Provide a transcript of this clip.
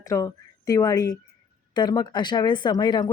दिवाळी, तर मग अशा वेळेस समई रांगोळी.